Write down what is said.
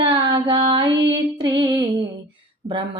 Gayatri Brahma.